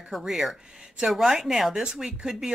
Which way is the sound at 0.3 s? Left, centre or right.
Centre.